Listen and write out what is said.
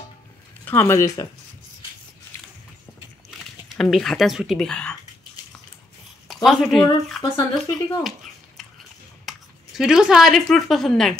खा मजे से। हम भी खाते हैं, स्वीटी भी खाया। कौन सा फ्रूट पसंद है स्वीटी को? स्वीटी को सारे फ्रूट पसंद है।